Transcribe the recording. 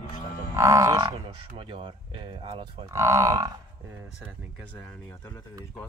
Is, tehát az őshonos magyar állatfajtákkal szeretnénk kezelni a területeket, és.